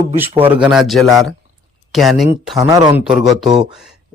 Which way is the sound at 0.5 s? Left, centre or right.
Centre.